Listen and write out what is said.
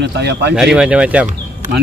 Nari macam-macam.